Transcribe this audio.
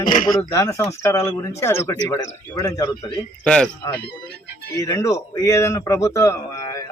అంటే ఇప్పుడు దాన సంస్కారాల గురించి అది ఒకటి ఇవ్వడం జరుగుతుంది. సార్. అది ఈ రెండు ఏదైనా ప్రభుత్వ.